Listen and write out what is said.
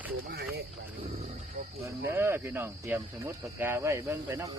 ตัวมาให้บัดนี้ เบิ่งเด้อพี่น้องเตรียมสมุดปากกาไว้เบิ่งไปน้ำ